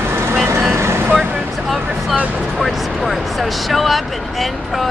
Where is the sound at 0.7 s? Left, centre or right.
Right.